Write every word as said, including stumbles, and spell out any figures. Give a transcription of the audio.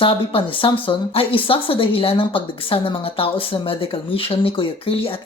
Sabi pa ni Samson ay isa sa dahilan ng pagdagsa ng mga tao sa medical mission ni Kuya Curly at